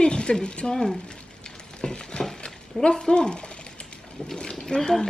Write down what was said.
진짜 미쳐. 돌았어.